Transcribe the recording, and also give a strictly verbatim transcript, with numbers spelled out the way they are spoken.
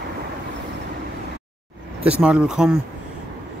This model will come